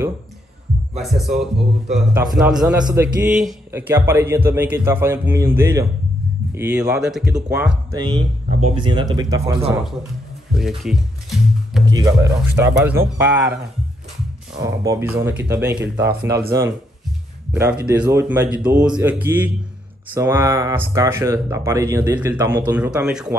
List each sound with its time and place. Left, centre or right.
0.9 s a man's voice: centre
7.9 s a man's voice: centre
10.5 s music: centre
11.8 s a man's voice: centre
14.6 s a man's voice: centre
15.8 s speech: right
16.2 s a man's voice: centre
17.9 s a man's voice: centre